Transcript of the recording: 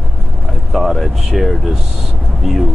I thought I'd share this view.